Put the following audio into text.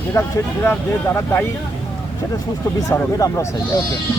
যেটা যে যারা দায়ী সেটা সুস্থ বিচার হবে, এটা আমরা চাই।